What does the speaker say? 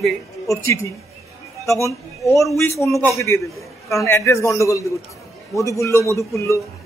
ওর চিঠি, তখন ওর উইশ অন্য কাউকে দিয়ে দেবে, কারণ অ্যাড্রেস গন্ডগোল করছে, মধুকুল্য মধুকুল্য।